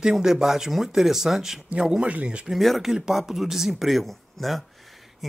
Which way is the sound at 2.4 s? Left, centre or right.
Centre.